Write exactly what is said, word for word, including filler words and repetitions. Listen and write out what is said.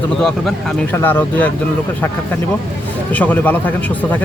জন্য দোয়া করবেন। আমি ইনশাল্লাহ আরও দুই একজন লোকের সাক্ষাৎকার নিব। তো সকলে ভালো থাকেন, সুস্থ থাকেন।